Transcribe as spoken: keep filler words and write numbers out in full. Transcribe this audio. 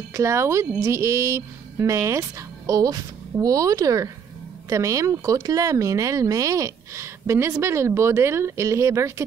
Cloud دي إيه؟ Mass of water، تمام، كتلة من الماء. بالنسبة لل puddle اللي هي بركة.